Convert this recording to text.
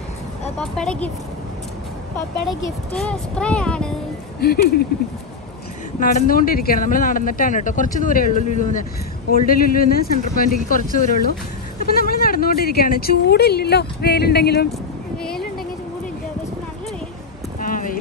പപ്പയുടെ gift spray ആണ്. നടന്നുകൊണ്ടിരിക്കുകയാണ്. നമ്മൾ നടന്നിട്ടാണ് കേട്ടോ. കുറച്ച് ദൂരമേ ഉള്ളൂ ലുലുവിന്, ഓൾഡ് ലുലുവിന് സെൻട്രൽ പോയിന്റിലേക്ക് കുറച്ച് ദൂരമേ ഉള്ളൂ. അപ്പം നമ്മൾ നടന്നുകൊണ്ടിരിക്കുകയാണ്. ചൂടില്ലല്ലോ, വെയിലുണ്ടെങ്കിലും. വെയിലുണ്ടെങ്കിൽ ചൂടില്ല, പക്ഷെ നല്ല വെയിലുണ്ട്. ആ.